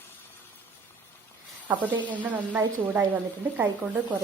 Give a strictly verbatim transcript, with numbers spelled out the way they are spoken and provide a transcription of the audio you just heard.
അപ്പോൾ എണ്ണ നന്നായി ചൂടായി വന്നിട്ടുണ്ട്. കൈകൊണ്ട് കുറേ.